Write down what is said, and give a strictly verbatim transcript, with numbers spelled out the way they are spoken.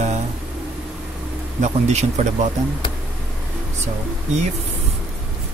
The condition for the button. So if